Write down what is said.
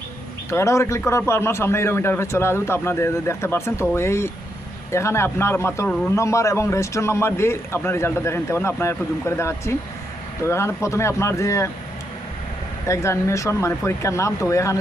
তো এটার উপরে ক্লিক করার পর আপনার সামনে এরকম ইন্টারফেস চলে আসবে। তো আপনারা দেখতে পাচ্ছেন, তো এখানে আপনার মাত্র রোল নাম্বার এবং রেজিস্ট্রেশন নাম্বার দিয়ে আপনার রেজাল্টটা দেখে নিতে পারেন। আপনার একটু জুম করে দেখাচ্ছি। তো এখানে প্রথমে আপনার যে এক্সামিনেশন মানে পরীক্ষার নাম, তো এখানে।